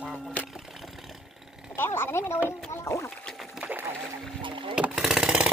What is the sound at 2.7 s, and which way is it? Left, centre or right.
Rowboat, left.